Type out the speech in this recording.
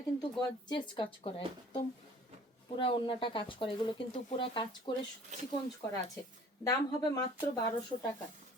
কিন্তু গর্জিয়াস কাজ করা, একদম পুরা ওড়নাটা কাজ করে। এগুলো কিন্তু পুরা কাজ করে সিকোয়েন্স করা আছে। দাম হবে মাত্র 1200 টাকা।